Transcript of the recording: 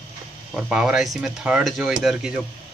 और power IC में third जो इधर की जो